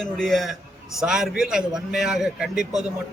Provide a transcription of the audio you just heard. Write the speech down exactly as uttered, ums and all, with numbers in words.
சார்பில் அது வன்மையாக கண்டிப்பது மட்டும்.